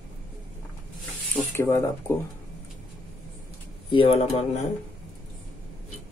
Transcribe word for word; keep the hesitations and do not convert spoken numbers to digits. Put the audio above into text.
उसके बाद आपको ये वाला मारना है।